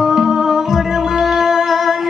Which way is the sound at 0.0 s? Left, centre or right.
Centre.